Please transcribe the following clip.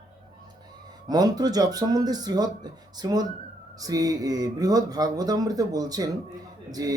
মন্ত্র জপ সম্বন্ধে শ্রী বৃহৎ ভাগবতামৃত বলছেন যে